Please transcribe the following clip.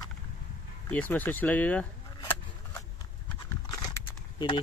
ये इसमें स्विच लगेगा। ये देखिए।